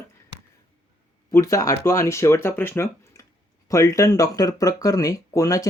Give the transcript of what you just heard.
पुढचा आठवा आणि शेवटचा प्रश्न, फलटण डॉक्टर प्रकरणे कोणाच्या?